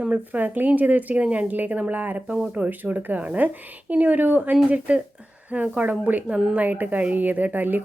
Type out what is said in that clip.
നമ്മൾ ക്ലീൻ ചെയ്ത് വെച്ചിരിക്കുന്ന ഞണ്ടിലേക്ക് നമ്മൾ ആ അരപ്പങ്ങോട്ട് ഒഴിച്ചു കൊടുക്കുകയാണ്. ഇനി ഒരു 5-8 കുടംപുളി നന്നായിട്ട് കഴുകിയത് കേട്ടോ. അല്ലി.